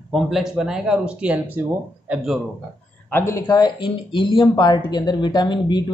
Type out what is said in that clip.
Complex बनाएगा और उसकी हेल्प से वो एब्जॉर्ब होगा। आगे लिखा है इन इलियम पार्ट के अंदर विटामिन B12।